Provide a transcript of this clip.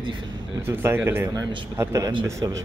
في انت بتطلعي كلام الذكاء الاصطناعي مش بتطلع حتى الآن لسه مش.